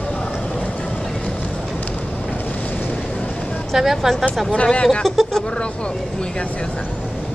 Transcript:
Sabe a Fanta sabor rojo. Sabor rojo, muy gaseosa.